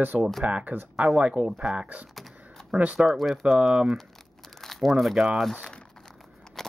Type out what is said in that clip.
This old pack, because I like old packs. We're going to start with Born of the Gods.